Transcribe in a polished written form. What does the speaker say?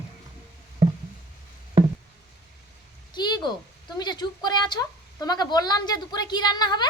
কি গো, তুমি যে চুপ করে আছো? তোমাকে বললাম যে দুপুরে কি রান্না হবে।